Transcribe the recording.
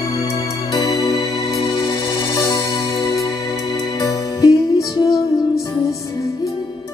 이 좋은 세상에.